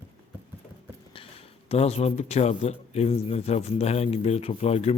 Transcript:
Daha sonra bu kağıdı evinizin etrafında herhangi bir yere toprağa gömün.